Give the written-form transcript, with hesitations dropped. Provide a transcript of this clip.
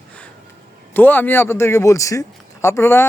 তো আমি আপনাদেরকে বলছি, আপনারা।